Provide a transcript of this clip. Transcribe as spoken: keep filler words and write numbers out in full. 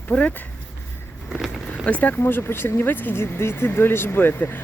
Вперед. Ось так можу по Чернівецькій дійти до Ліжбети.